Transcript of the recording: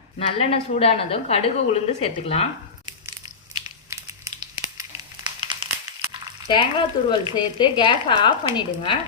நல்லெண்ணெய் சூடானதும் கடுகு உளுந்து சேர்த்துக்கலாம். தேங்காய் துருவல் சேர்த்து கேஸை ஆஃப் பண்ணிடுங்க.